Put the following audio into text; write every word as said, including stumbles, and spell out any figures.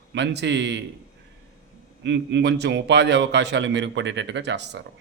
మంచి ఇంకొంచెం ఉపాధి అవకాశాలు మెరుగుపడేటట్టుగా చేస్తారు.